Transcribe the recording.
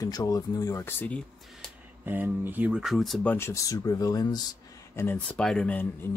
Control of New York City, and he recruits a bunch of supervillains, and then Spider-Man.